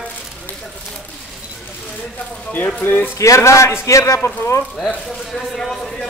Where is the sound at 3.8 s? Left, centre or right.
Left.